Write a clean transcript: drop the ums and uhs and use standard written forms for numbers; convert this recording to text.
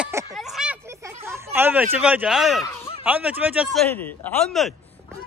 حمد شوف وجهه، حمد شوف وجه الصيني، محمد.